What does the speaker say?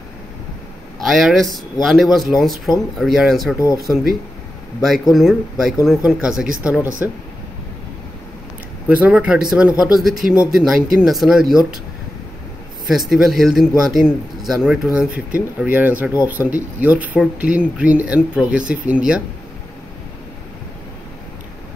IRS 1A was launched from? আৰু ইয়াৰ এনচাৰটো option B, বাইকনুৰ। বাইকনুৰখন কাজাকিস্তানত আছে। Question number 37, what was the theme of the 19 National Youth Festival held in Guwahati in January 2015? আৰু ইয়াৰ এনচাৰটো option D, "Youth for Clean, Green and Progressive India."